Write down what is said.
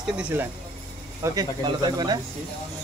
দিছিলেন। ওকে, ভালো থাকবেন, হ্যাঁ?